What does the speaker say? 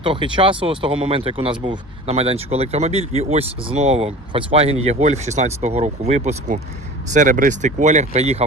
Трохи часу з того моменту, як у нас був на майданчику електромобіль, і ось знову Volkswagen e-Golf 16-го року випуску, серебристий колір, приїхав.